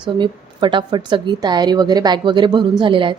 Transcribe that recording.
So मी फटाफट सगळी तयारी वगैरे, बॅग वगैरे भरून झालेल्या आहेत.